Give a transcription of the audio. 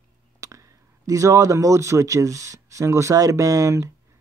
These are all the mode switches. Single sideband.